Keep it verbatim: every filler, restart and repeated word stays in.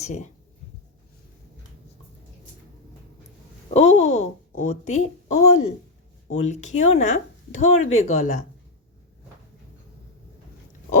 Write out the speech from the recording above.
ও, ওতে ওল, ওল খেও না ধরবে গলা।